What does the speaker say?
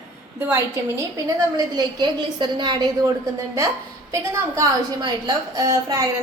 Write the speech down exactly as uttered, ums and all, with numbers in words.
ഇത് vitamin E. പിന്നെ നമ്മൾ ഇതിലേക്ക് ഗ്ലിസറിൻ ആഡ് ചെയ്ത് കൊടുക്കുന്നുണ്ട്. പിന്നെ നമുക്ക് ആവശ്യമായിട്ടുള്ള ഫ്രാഗ്രൻസ്.